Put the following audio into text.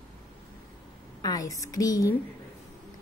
Ice cream.